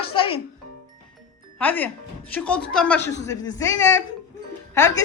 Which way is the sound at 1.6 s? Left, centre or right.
Centre.